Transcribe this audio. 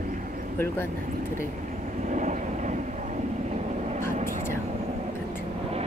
벌과 나비들의 파티장 같은.